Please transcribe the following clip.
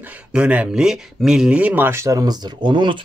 Önemli milli marşlarımızdır. Onu unutmayın.